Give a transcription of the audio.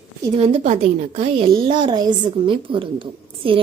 இது வந்து பார்த்தீங்கன்னாக்கா எல்லா ரைஸுக்குமே பொருந்தும்.